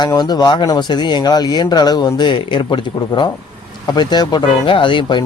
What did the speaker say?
நாங்கள் வந்து வாகன வசதி எங்களால் இயன்ற அளவு வந்து ஏற்படுத்தி கொடுக்குறோம். அப்படி தேவைப்படுறவங்க அதையும் பயன்படுத்தி.